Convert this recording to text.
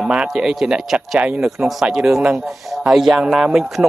មាត្យជាអីជាអ្នកចាត់ចែងនៅក្នុងសាច់រឿងហ្នឹង។ ហើយយ៉ាងណាមិញក្នុង